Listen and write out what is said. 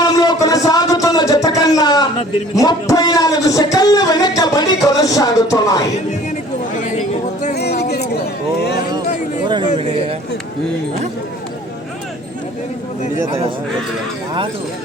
కొనసాగుతున్న జత కన్నా 34 సెకండ్లు వెనకబడి కొనసాగుతున్నాయి.